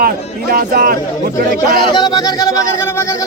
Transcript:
3000 টাকা।